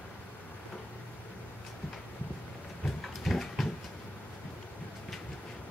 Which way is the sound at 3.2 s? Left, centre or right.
Centre.